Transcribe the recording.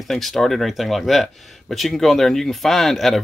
Anything started or anything like that. But you can go in there and you can find at a